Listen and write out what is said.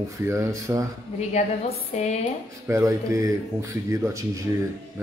Confiança. Obrigada a você. Espero aí ter conseguido atingir, né,